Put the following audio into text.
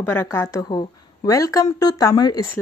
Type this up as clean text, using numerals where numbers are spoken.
வபரகாத்துஹு. Welcome to Tamil.